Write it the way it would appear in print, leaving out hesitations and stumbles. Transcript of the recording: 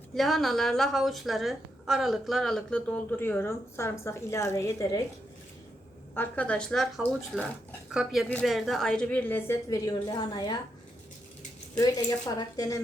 Lahanalarla havuçları aralıklı aralıklı dolduruyorum. Sarımsak ilave ederek. Arkadaşlar, havuçla kapya biber de ayrı bir lezzet veriyor lahanaya. Böyle yaparak deneme.